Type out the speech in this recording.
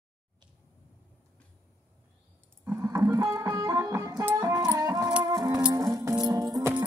(no speech)